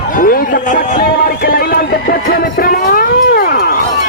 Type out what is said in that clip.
మీ చప్పట్లే వారికి లైలాన్ దుప్పట్లే మిత్రమా.